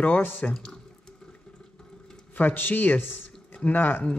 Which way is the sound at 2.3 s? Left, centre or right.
Left.